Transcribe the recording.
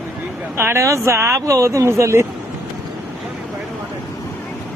ఆడేమో జాబుగా పోతుంది ముసలి.